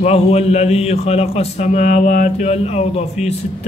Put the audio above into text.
وهو الذي خلق السماوات والأرض في 6.